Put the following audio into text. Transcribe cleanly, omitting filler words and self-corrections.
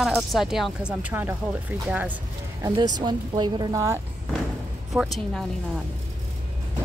Kind of upside down because I'm trying to hold it for you guys. And this one, believe it or not, $14.99.